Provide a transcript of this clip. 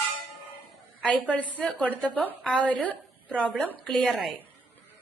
ഐപൾസ് കൊടുത്തപ്പം ആ ഒരു problem clear ആയി.